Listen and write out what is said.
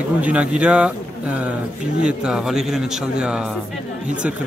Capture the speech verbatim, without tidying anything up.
Egun jinak gira, eh, Pili eta Valeriren etxaldea hiltze.